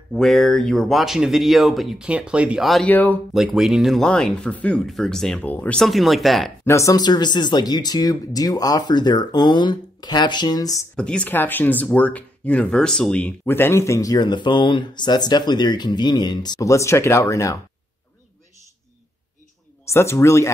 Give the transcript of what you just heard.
where you are watching a video but you can't play the audio, like waiting in line for food, for example, or something like that. Now, some services like YouTube do offer their own captions, but these captions work universally with anything here on the phone, so that's definitely very convenient. But let's check it out right now. So that's really